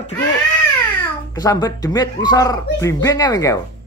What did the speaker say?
Iku kesambet demit ngisor blimbing ae mengke.